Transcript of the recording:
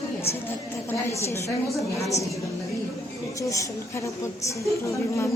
ডাক্তারখানায় এসে শুয়ে পড়েছে। প্রচুর শরীর খারাপ হচ্ছে। রবি মামি।